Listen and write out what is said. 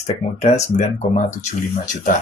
Stek muda 9,75 juta.